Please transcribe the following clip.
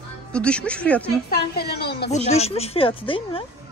Bu düşmüş fiyatı mı? 80 falan olması lazım. Bu düşmüş fiyatı değil mi?